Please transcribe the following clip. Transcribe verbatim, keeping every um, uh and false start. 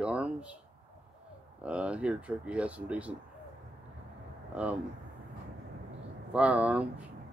Arms. Uh, here Turkey has some decent um, firearms.